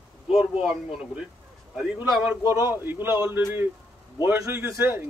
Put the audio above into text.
ধরবো আমি মনে করি। আর এগুলো আমার ঘরো, এগুলা অলরেডি বয়স হয়ে গেছে।